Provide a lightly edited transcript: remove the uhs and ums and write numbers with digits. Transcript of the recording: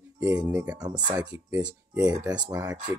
Yeah, nigga, I'm a psychic bitch. Yeah, that's why I kick.